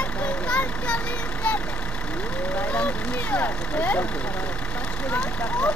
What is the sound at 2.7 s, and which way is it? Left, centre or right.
Speech, left.